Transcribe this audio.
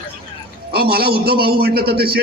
अहो, मला उद्धव भाऊ म्हटलं तर ते.